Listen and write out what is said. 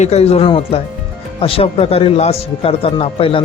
बेकायदेशीर धोरण म्हटलं आहे. अशा प्रकारे लाच स्वीकारताना पहिल्यांदा.